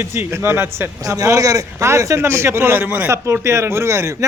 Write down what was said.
എന്ന് പറഞ്ഞ അച്ഛൻ. അപ്പൊ ആ അച്ഛൻ നമുക്ക് എപ്പോഴും സപ്പോർട്ട് ചെയ്യാറുണ്ട്. ഒരു കാര്യം.